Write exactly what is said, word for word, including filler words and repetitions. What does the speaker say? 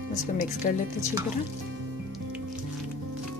इसको मिक्स कर लेते हैं अच्छी तरह।